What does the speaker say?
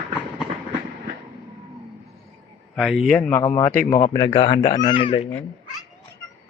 Ayan mga kamatik, mga pinaghahandaan na nila yan.